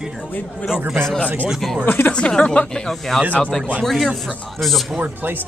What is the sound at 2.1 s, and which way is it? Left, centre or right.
Speech, left.